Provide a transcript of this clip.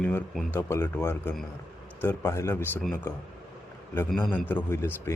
कोणता पलटवार करणार? तर पाहायला विसरू नका. लग्नानंतर होईलच प्रेम.